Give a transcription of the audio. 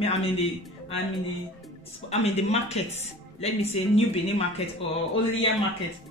I'm in the market. Let me say New Benin Market or Oliha Market.